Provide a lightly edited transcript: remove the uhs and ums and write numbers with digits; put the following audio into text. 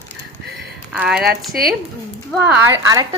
আর আছে, বাহ, আর একটা।